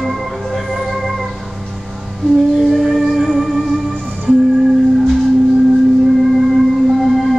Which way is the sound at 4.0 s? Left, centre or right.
Right.